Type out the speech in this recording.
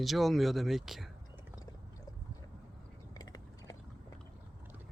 Olmuyor demek ki.